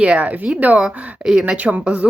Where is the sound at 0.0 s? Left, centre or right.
Centre.